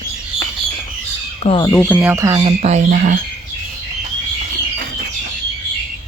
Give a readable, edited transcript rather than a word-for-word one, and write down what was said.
ก็ดูเป็นแนวทางกันไปนะคะ